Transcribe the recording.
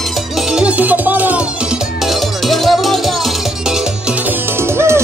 Yusi Yusi Papara. Tierra Blanca.